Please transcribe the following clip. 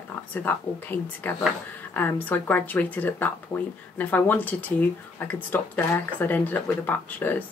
That. So that all came together. So I graduated at that point, and if I wanted to, I could stop there because I'd ended up with a bachelor's.